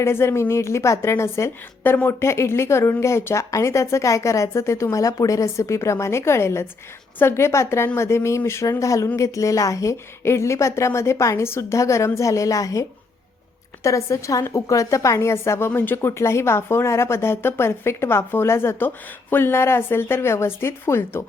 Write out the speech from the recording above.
जर मिनी इडली पात्र नसेल तर मोठ्या इडली करून घ्यायच्या आणि त्याचं काय करायचं ते तुम्हाला पुढे रेसिपीप्रमाणे कळेलच. सगळे पात्रांमध्ये मी मिश्रण घालून घेतलेलं आहे. इडली पात्रामध्ये पाणीसुद्धा गरम झालेलं आहे. तर असं छान उकळतं पाणी असावं, म्हणजे कुठलाही वाफवणारा पदार्थ परफेक्ट वाफवला जातो, फुलणारा असेल तर व्यवस्थित फुलतो.